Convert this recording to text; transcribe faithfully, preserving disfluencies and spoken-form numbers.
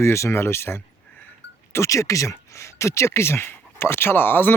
Uyuyorsun Meloş sen. Tut çek kızım. Tut çek kızım. Parçala ağzını.